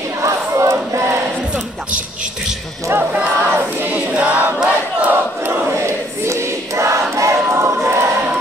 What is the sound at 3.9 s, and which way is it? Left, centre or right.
Choir, right.